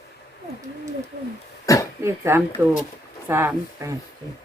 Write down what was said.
เลขสามตัว387